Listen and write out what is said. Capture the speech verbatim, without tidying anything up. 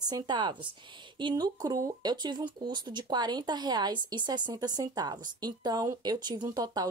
Centavos. E no cru, eu tive um custo de quarenta reais e sessenta centavos. Então, eu tive um total